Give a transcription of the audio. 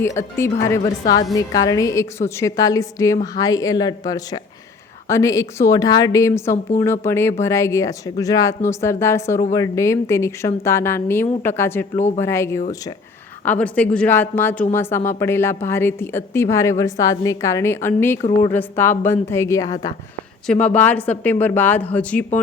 અતિભારે વરસાદને કારણે 146 dam high alert પર છે અને 118 ડેમ સંપૂર્ણપણે ભરાઈ ગયા છે. ગુજરાતનો સરદાર સરોવર ડેમ તેની ક્ષમતાના 90% જેટલો ભરાઈ ગયો છે. આ વર્ષે ગુજરાતમાં ચોમાસામાં પડેલા ભારેથી અતિભારે વરસાદને કારણે અનેક રોડ રસ્તા બંધ થઈ ગયા હતા, જેમાં 12 સપ્ટેમ્બર બાદ હજી પણ.